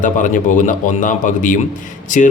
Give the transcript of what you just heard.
പറഞ്ഞു പോകുന്ന ഒന്നാം പകുതിയും.